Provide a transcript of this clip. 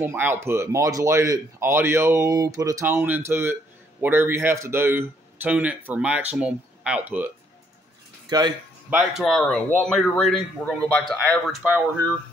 Output. Modulate it, audio, put a tone into it, whatever you have to do, tune it for maximum output. Okay, back to our wattmeter reading. We're going to go back to average power here.